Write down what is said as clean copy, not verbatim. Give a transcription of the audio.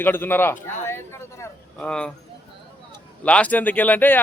కడుతున్నారా? లాస్ట్ ఎందుకు వెళ్ళంటే?